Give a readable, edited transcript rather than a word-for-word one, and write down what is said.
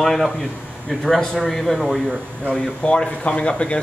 Line up your dresser even, or your part if you're coming up against.